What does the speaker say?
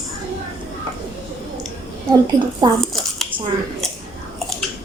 น้ำพริกปลาหมึกจ้า